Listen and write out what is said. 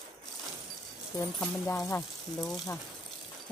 เกินคำบรรยายค่ะ ดูค่ะ